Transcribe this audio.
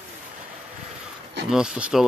У нас осталось.